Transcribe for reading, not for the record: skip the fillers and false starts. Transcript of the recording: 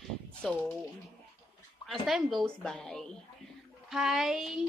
So, as time goes by, hi.